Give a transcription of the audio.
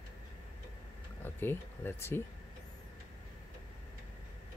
Okay, let's see.